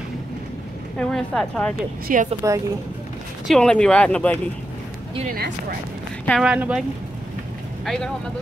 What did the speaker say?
And we're inside Target. She has a buggy. She won't let me ride in the buggy. You didn't ask for it. Can I ride in the buggy? Are you gonna hold my